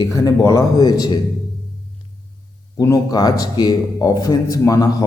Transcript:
এখানে বলা হয়েছে, কোনো কাজকে অফেন্স মানা।